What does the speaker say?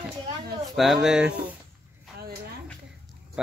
Buenas tardes. Adelante.